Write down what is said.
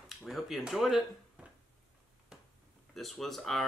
We hope you enjoyed it. This was our